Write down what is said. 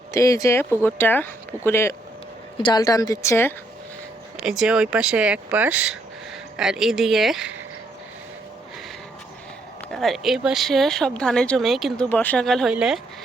তো এই যে পুকুরটা, পুকুরে জাল টান দিচ্ছে, এই যে ওই পাশে এক পাশ, আর এইদিকে, আর এই পাশে সব ধানের জমি, কিন্তু বর্ষাকাল হইলে।